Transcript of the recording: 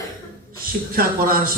শিক্ষা করার।